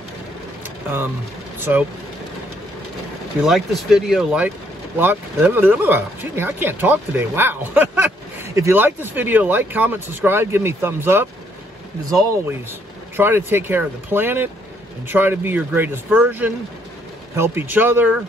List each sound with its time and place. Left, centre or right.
1.6 s speech: centre
3.4 s speech: centre
13.1 s speech: centre